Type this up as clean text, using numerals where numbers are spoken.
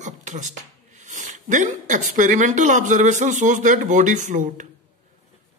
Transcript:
Upthrust. Then experimental observation shows that body float.